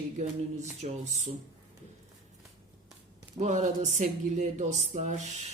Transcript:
Gönlünüzce olsun. Bu arada sevgili dostlar,